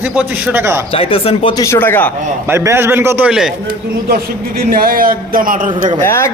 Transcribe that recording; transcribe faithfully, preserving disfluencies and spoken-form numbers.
পঁচিশশো টাকা। চাইতেছেন পঁচিশশো টাকা। ভাই, বেচবেন কত হইলে? আপনার কোনো দর্শক যদি নেয়, একদম আঠারোশো টাকা ভাই। এক।